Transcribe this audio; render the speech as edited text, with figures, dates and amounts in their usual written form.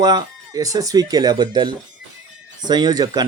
यशस्वी केल्याबद्दल संयोजकांना.